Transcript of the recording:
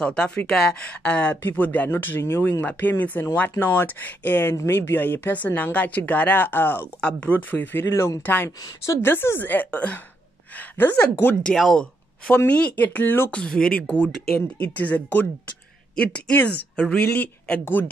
South Africa, people, they are not renewing mapermits and whatnot, and maybe you're a person anga achigara abroad for a very long time. So this is a good deal. For me, it looks very good, and it is really a good.